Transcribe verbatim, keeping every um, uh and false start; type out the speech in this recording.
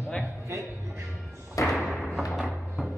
Tak? Okej.